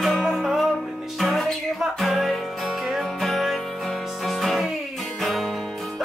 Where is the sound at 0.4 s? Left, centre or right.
Centre.